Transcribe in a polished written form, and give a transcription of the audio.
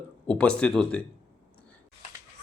उपस्थित होते.